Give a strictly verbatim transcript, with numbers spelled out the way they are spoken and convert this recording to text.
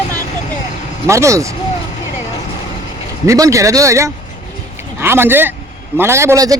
मारतातच. मी पण खेड्यातलं आहे का? हा, म्हणजे मला काय बोलायचं.